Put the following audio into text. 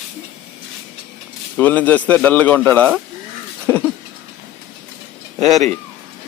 School నుంచి వస్తే డల్గా ఉంటాడా? ఏరి.